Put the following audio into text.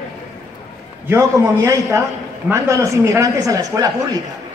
Yo, como mi aita, mando a los inmigrantes a la escuela pública.